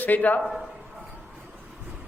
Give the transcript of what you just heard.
সেটা।